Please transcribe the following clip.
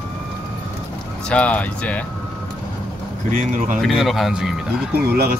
자, 이제 그린으로 가는 그린으로 가는 중입니다. 누구 공이 올라갈.